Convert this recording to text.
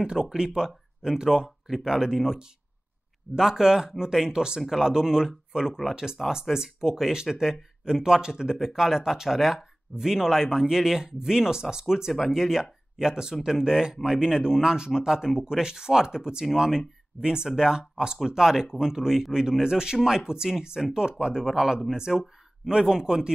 Într-o clipă, într-o clipeală din ochi. Dacă nu te-ai întors încă la Domnul, fă lucrul acesta astăzi, pocăiește-te, întoarce-te de pe calea ta cea rea, vino la Evanghelie, vino să asculți Evanghelia. Iată, suntem de mai bine de un an jumătate în București, foarte puțini oameni vin să dea ascultare cuvântului lui Dumnezeu și mai puțini se întorc cu adevărat la Dumnezeu. Noi vom continua.